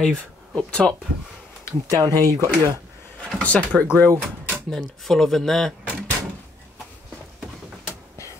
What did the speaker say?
Up top, and down here you've got your separate grill and then full oven there.